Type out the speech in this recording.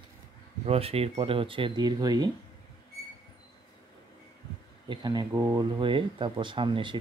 হ্রস্বইর পরে হচ্ছে দীর্ঘ ই, এখানে গোল হয়ে তারপর সামনে এসে।